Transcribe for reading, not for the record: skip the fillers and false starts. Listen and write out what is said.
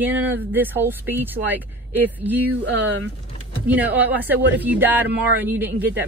Beginning of this whole speech, like, if you, you know, I said, what if you die tomorrow and you didn't get that